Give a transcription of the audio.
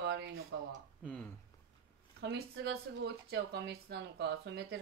悪いのかは。うん。髪質がすぐ落ちちゃう髪質なのか、染めてる。